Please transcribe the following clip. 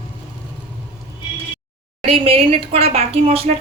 এই ম্যারিনেট করা বাকি মশলা।